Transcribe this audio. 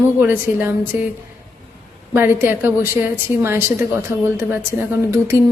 করেছিলাম যে বাড়িতে একা বসে আছি, মায়ের সাথে কথা বলতে পারছি না, কারণ 2-3।